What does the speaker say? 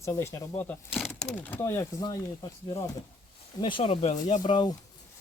Це лишня робота. Ну, хто як знає, так собі робить. Ми що робили? Я брав.